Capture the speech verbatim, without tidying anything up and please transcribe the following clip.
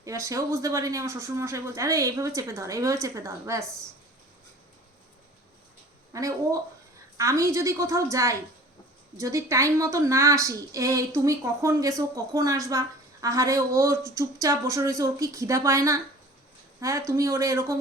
এবার সেও বুঝতে পারেনি, আমার শ্বশুরমশাই বলছে, আরে এইভাবে চেপে ধর, এইভাবে চেপে ধর, ব্যাস। মানে ও, আমি যদি কোথাও যাই, যদি টাইম মতো না আসি, এই তুমি কখন গেছো, কখন আসবা, আহারে ও চুপচাপ বসে রয়েছে, ওর কি খিদা পায় না? হ্যাঁ, তুমি ওরে এরকম।